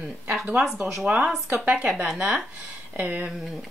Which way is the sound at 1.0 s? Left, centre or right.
Right.